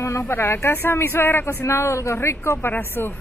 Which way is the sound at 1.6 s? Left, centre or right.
Left.